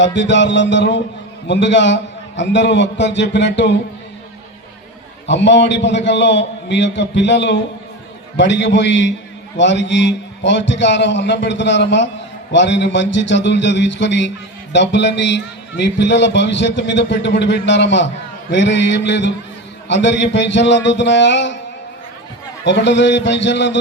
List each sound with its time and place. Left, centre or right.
0.0 s a man's voice: left
5.2 s a man's voice: left
22.6 s a man's voice: left